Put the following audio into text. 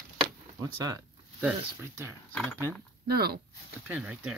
What's that? This, right there. See that pin? No. The pin right there.